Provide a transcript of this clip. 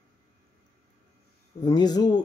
Внизу.